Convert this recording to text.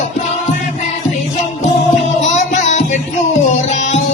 ขอมาเป็นคู่เรา